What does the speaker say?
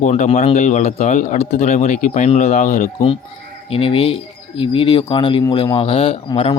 போன்ற மரங்கள் வளர்த்தால் அடுத்த தலைமுறைக்கு பயனுள்ளதாக இருக்கும். எனவே இவ்வீடியோ காணொளி மூலமாக மரம்.